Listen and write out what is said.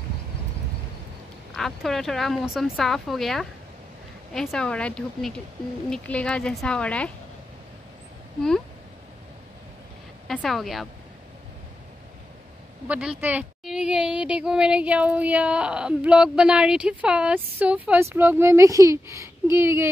अब थोड़ा थोड़ा मौसम साफ हो गया, ऐसा हो रहा है धूप निकलेगा जैसा हो रहा है। ऐसा हो गया, अब बदलते रहते। गिर गई, देखो मैंने क्या हो गया, ब्लॉग बना रही थी first, so first blog में मैं गिर गई।